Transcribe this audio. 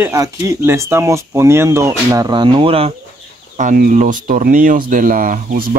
Aquí le estamos poniendo la ranura a los tornillos de la